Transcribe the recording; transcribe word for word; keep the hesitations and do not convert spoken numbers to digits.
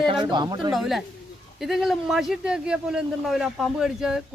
രണ്ട് കുത്തുണ്ടാവും അല്ലേ? ഇത് നിങ്ങൾ മഷിട്ടാക്കിയ പോലെ എന്തുണ്ടാവില്ല, പാമ്പ് കടിച്ച.